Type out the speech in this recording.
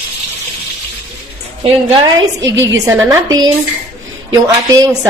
Ngayon guys, igigisa na natin yung ating